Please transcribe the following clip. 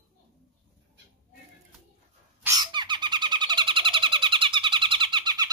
(no speech)